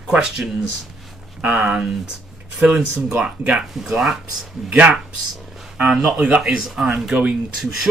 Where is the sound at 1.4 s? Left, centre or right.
Right.